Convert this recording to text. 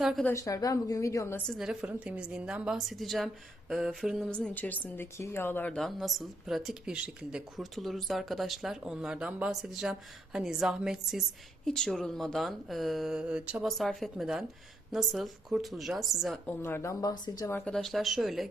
Arkadaşlar, ben bugün videomda sizlere fırın temizliğinden bahsedeceğim. Fırınımızın içerisindeki yağlardan nasıl pratik bir şekilde kurtuluruz arkadaşlar, onlardan bahsedeceğim. Hani zahmetsiz, hiç yorulmadan, çaba sarf etmeden nasıl kurtulacağız, size onlardan bahsedeceğim arkadaşlar. Şöyle.